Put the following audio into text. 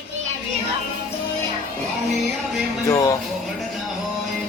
જો.